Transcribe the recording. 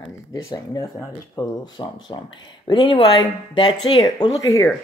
This ain't nothing. I just put a little something, something. But anyway, that's it. Well, look at here.